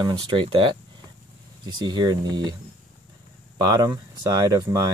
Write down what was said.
Demonstrate that. As you see here in the bottom side of my